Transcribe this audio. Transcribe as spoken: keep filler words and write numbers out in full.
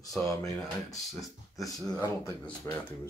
So, I mean, it's, it's this is, I don't think this bathroom is.